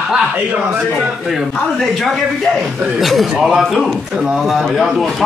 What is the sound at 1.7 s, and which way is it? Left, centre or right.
A man's voice, centre.